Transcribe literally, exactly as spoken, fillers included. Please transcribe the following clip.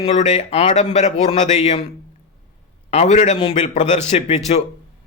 ആഡംബരപൂർണതയും അവരുടെ മുമ്പിൽ പ്രദർശിപ്പിച്ചു.